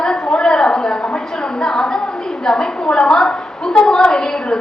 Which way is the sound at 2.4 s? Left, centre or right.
Centre.